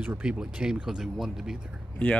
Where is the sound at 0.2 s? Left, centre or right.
Centre.